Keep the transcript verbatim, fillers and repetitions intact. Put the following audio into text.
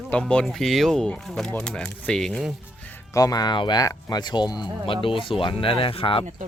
ตำบลพิ้วตำบลแหลมสิงห์ ก็มาแวะมาชมมาดูสวนได้นะครับ